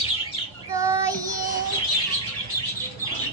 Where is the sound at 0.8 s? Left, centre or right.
Centre.